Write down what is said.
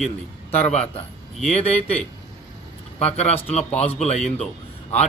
తర్వాత ఏదైతే పక్క రాష్ట్రంలో పాసిబుల్ అయ్యిందో ఆ